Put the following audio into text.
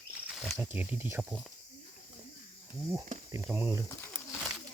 ต้องสังเกตดีๆ ครับผม โอ้ เต็มกำมือเลย